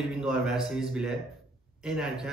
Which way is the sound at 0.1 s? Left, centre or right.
Centre.